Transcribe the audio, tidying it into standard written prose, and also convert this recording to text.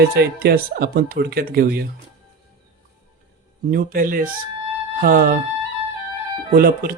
याचा इतिहास आपण थोडक्यात घेऊया. न्यू पॅलेस हा कोल्हापूर.